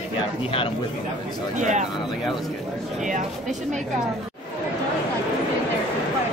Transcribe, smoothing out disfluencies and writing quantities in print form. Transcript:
Yeah, he had them with him. So I tried it on. I was like, that was good. Yeah. They should make like in there.